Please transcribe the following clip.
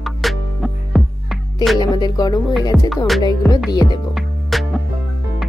তেল আমাদের গরম হয়ে গেছে, তো আমরা এগুলো দিয়ে দেব।